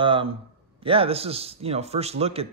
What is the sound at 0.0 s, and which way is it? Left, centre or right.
A man's voice, centre.